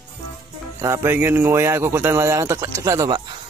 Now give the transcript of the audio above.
Ra pengen ngoyak aku konten layangan ceklek-ceklek to, Pak.